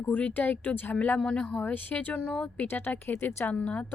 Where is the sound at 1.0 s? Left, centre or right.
Centre.